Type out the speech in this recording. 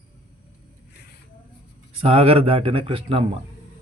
సాగర్ దాటిన కృష్ణమ్మ.